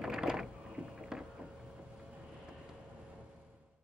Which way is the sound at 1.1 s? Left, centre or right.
Centre.